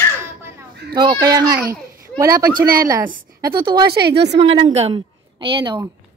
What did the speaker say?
Oo, kaya nga eh. Wala pang tsinelas. Natutuwa siya eh, doon sa mga langgam. Ayan oh.